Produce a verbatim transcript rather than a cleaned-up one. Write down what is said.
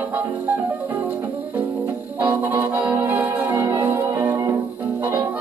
(no speech)